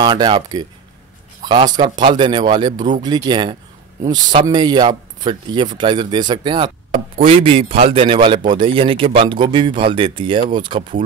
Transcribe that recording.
Plant हैं आपके, ख़ासकर फल देने वाले ब्रोकली के हैं, उन सब में ये आप ये फर्टिलाइज़र दे सकते हैं। आप कोई भी फल देने वाले पौधे, यानी कि बंद गोभी भी फल देती है, वो उसका फूल।